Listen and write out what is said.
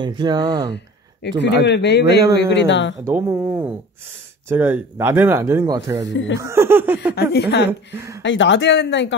그냥 좀 그림을 매일매일 왜 그리나. 너무 제가 나대면 안 되는 것 같아가지고. 아니야. 아니, 나대야 된다니까.